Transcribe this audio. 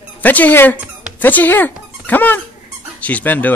Fetch it here. Fetch it here. Come on. She's been doing.